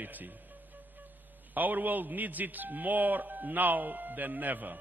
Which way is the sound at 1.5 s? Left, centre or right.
Right.